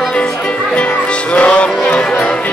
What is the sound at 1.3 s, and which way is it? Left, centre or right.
Music, left.